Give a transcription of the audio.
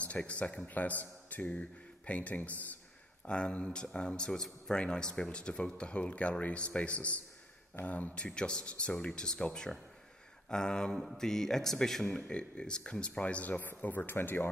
Takes second place to paintings, and so it's very nice to be able to devote the whole gallery spaces to just solely to sculpture. The exhibition comprises of over 20